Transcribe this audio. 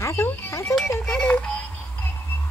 Thả xuống cho cá đi.